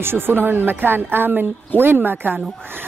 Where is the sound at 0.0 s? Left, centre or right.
Right.